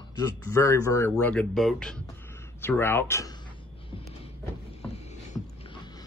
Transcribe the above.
Just very, very rugged boat throughout.